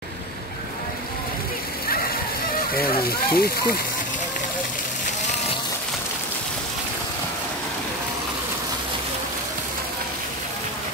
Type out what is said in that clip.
É o município.